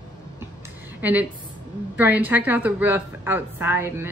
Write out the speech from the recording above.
And it's, Brian checked out the roof outside and